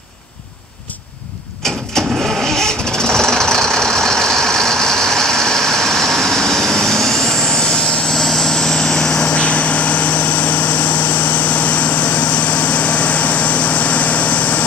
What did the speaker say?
(no speech)